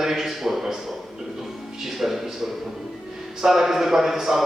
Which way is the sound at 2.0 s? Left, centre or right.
Centre.